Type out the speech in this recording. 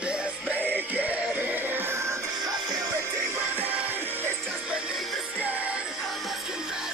Make it in. I feel it deep within. It's just beneath the skin. I must confess.